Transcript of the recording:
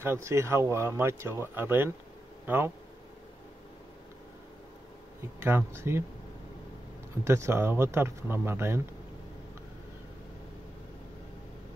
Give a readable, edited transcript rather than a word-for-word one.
Can see how much rain now. You can see this water from rain.